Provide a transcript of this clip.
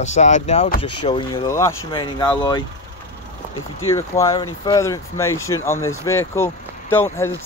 Aside now, just showing you the last remaining alloy. If you do require any further information on this vehicle, don't hesitate.